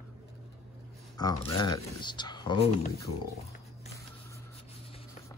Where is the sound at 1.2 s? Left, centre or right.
Centre.